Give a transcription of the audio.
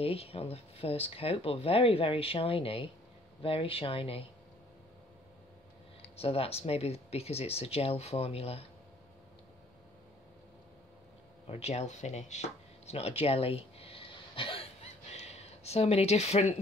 On the first coat, but very, very shiny. Very shiny. So that's maybe because it's a gel formula. Or a gel finish. It's not a jelly. So many different